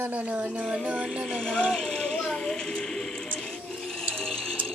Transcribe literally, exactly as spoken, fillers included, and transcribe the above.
No, no, no, no, no, no, no, no.